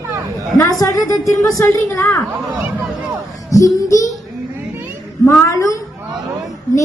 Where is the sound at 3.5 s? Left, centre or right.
Left.